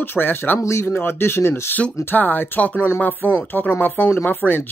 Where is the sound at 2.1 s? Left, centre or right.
Left.